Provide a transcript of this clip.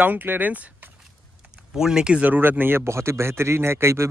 Ground clearance बोलने की ज़रूरत नहीं है, बहुत ही बेहतरीन है, कहीं पे।